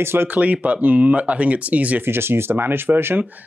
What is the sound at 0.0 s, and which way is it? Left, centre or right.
Speech, right.